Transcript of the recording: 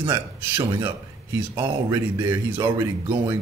Not showing up. He's already there. He's already going.